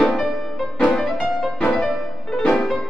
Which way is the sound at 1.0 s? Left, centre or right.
Centre.